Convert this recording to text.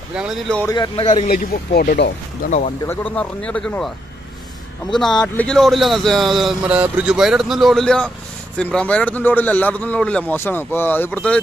അപ്പോൾ ഞങ്ങളിനി ലോഡ് കയറ്റുന്ന കാര്യങ്ങളിലേക്ക് പോട്ടെ കേട്ടോ. ഇതുണ്ടോ വണ്ടികളൊക്കെ ഇവിടെ നിറഞ്ഞു കിടക്കണോടാ. നമുക്ക് നാട്ടിലേക്ക് ലോഡില്ല, നമ്മുടെ ബ്രിജുബായിയുടെ അടുത്തും ലോഡില്ല, സിമ്രാൻ ഭായിയുടെ അടുത്തും ലോഡില്ല, എല്ലായിടത്തും ലോഡില്ല, മോശമാണ്. അപ്പോൾ അത് ഇവിടുത്തെ